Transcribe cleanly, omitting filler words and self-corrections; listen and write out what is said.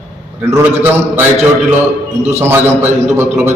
2 రోజుల క్రితం రాయచోటిలో హిందూ సమాజంపై, హిందూ భక్తులపై